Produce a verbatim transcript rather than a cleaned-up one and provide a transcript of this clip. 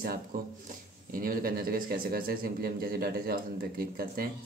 आपको इनेबल करना है तो गाइस कैसे कर सकते हैं, सिंपली हम जैसे डाटा से ऑप्शन पर क्लिक करते हैं।